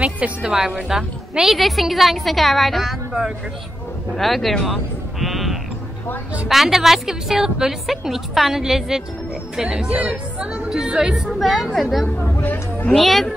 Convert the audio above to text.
Yemek çeşidi var burada. Ne yiyeceksin güzel, hangisine karar verdin? Ben burger. Burger mı? Ben de başka bir şey alıp bölüşsek mi? İki tane lezzet denemiş oluruz. Pizzayı beğenmedim. Niye?